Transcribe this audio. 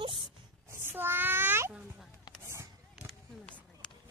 Slide. Pelan-pelan. Mana slide?